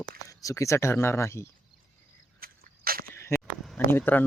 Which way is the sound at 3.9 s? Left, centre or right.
Left.